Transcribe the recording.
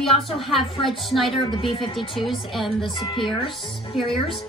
We also have Fred Schneider of the B-52s and the Superiors.